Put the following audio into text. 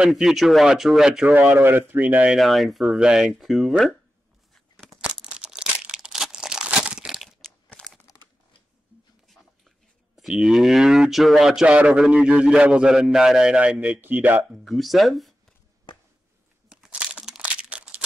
Future Watch Retro Auto at a 399 for Vancouver. Future Watch Auto for the New Jersey Devils at a 999 Nikita Gusev.